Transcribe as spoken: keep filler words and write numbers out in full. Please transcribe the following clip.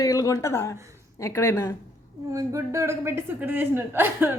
ఉంటుందా ఎక్కడైనా? గుడ్డు ఉడకబెట్టి సుక్కడి చేసినట్టు.